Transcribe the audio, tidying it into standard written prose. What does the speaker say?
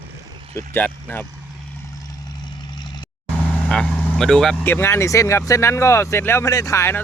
สุดจัดนะครับ อ่ะมาดูครับเก็บงานอีกเส้นครับ เส้นนั้นก็เสร็จแล้วไม่ได้ถ่ายนะ